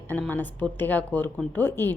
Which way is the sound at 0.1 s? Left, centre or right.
Left.